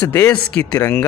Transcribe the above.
देश की तिरंगा।